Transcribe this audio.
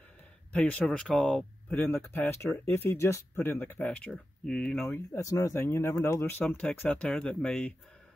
Pay your service call, put in the capacitor. If he just put in the capacitor, you know, that's another thing. You never know. There's some techs out there that may